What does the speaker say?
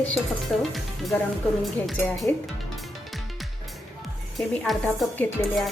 फक्त गरम करून घ्यायचे आहेत. हे मी अर्धा कप घेतलेले आहे.